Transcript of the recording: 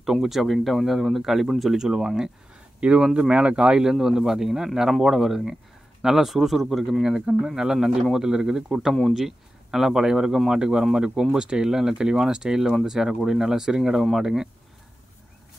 தொங்குச்சு அப்படின்ட்டு வந்து அது வந்து கழிப்புன்னு சொல்லி சொல்லுவாங்க. இது வந்து மேலே காயிலேருந்து வந்து பார்த்திங்கன்னா நரம்போடு வருதுங்க. நல்லா சுறுசுறுப்பு இருக்குங்க அந்த கன்று. நல்லா நந்தி முகத்தில் இருக்குது. குட்டை மூஞ்சி, நல்லா பழைய வரைக்கும் மாட்டுக்கு வர மாதிரி கொம்பு ஸ்டைலில் நல்லா தெளிவான ஸ்டைலில் வந்து சேரக்கூடிய நல்லா சிறுங்கடவு மாடுங்க.